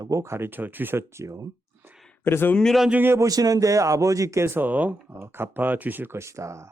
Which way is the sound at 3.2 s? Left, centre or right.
Right.